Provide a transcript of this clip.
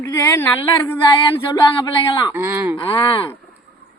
நல்லா இருக்குதாயான்னு சொல்லுவாங்க பிள்ளைங்களாம். ஆ. ஆ.